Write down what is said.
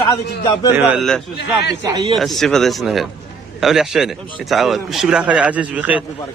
Iwa la. Ssifat isna. Mliḥ cani. Yetɛawad. Kulci mliḥ a xali Ɛaziz, bixir.